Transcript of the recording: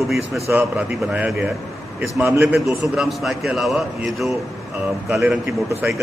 भी इसमें सह अपराधी बनाया गया है। इस मामले में 200 ग्राम स्मैक के अलावा ये जो काले रंग की मोटरसाइकिल।